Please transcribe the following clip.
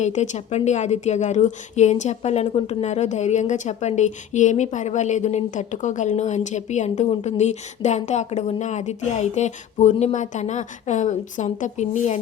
అయితే చెప్పండి ఆదిత్య గారు, ఏం చెప్పాలనుకుంటున్నారో ధైర్యంగా చెప్పండి, ఏమీ పర్వాలేదు, నేను తట్టుకోగలను అని చెప్పి అంటూ ఉంటుంది. దాంతో అక్కడ ఉన్న ఆదిత్య అయితే పూర్ణిమ తన సొంత పిన్ని అని.